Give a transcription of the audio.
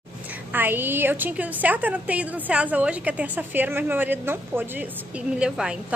Aí eu tinha que... O certo era ter ido no Ceasa hoje, que é terça-feira, mas meu marido não pôde me levar. Então.